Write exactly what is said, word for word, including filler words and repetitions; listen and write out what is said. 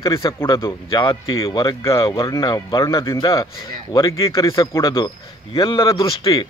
ವರ್ಗೀಕರಿಸಕೂಡದು. ಜಾತಿ, ವರ್ಗ, ವರ್ಣ, ವರ್ಣದಿಂದ ವರ್ಗೀಕರಿಸಕೂಡದು. ಎಲ್ಲರ ದೃಷ್ಟಿ.